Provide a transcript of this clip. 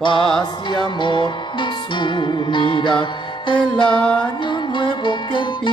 Paz y amor nos unirán el año nuevo que empieza.